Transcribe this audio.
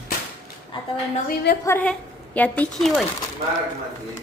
આ તમારે નવી વેફર હે યા તીખી હોય? માર્ગમાંથી.